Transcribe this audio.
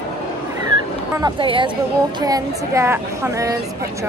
An update is we're walking to get Hunter's picture.